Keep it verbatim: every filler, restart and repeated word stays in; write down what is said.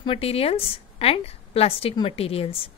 Materials and plastic materials.